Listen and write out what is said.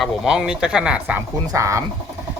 ครับผมห้องนี้จะขนาด3คูณ3